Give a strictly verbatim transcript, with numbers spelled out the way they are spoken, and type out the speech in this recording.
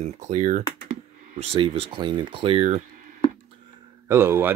And clear. Receive is clean and clear. Hello, I